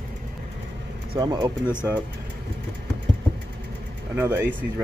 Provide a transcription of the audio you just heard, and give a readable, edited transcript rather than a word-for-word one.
So I'm gonna open this up. I know the AC's